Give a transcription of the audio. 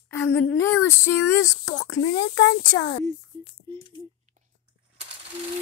And the newest series, Blockman Adventure.